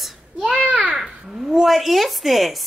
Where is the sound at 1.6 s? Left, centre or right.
Centre.